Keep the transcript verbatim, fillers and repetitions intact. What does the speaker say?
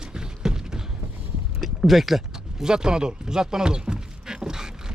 Bekle. Uzat bana doğru. Uzat bana doğru.